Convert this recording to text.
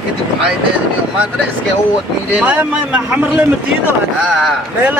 Kadib waxay leedahay maanta iskee u wad miideen. Maya, maya, ma Xamar le matiido. Meel.